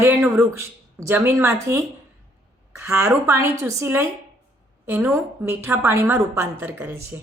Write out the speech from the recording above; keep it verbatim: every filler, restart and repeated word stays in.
નારિયેળનું વૃક્ષ જમીનમાંથી ખારું પાણી ચૂસી લઈ એનું મીઠા પાણીમાં રૂપાંતર કરે છે.